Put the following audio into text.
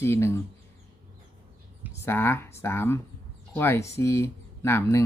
4 1 สา 3 ควาย 4 น้ำ